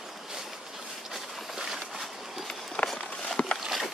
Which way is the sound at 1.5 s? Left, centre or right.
Centre.